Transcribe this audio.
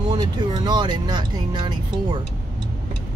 Wanted to or not in 1994.